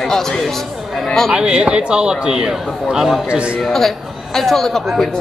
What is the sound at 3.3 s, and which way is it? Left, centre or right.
Speech, right.